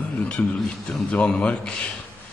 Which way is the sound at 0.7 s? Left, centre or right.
Centre.